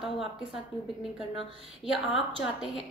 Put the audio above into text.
हो आपके साथ न्यू बिगनिंग करना, या आप चाहते हैं।